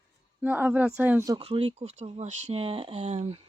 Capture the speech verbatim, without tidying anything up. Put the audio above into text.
No a wracając do królików, to właśnie